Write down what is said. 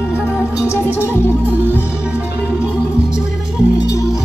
हवा जैसे।